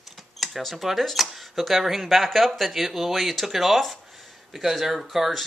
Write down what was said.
See how simple that is? Hook everything back up the way you took it off, because our cars